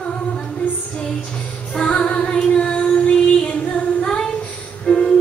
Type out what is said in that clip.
On the stage, finally in the light.